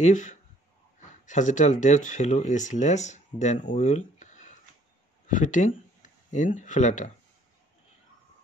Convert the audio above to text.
If sagittal depth value is less, then we will fitting in flatter.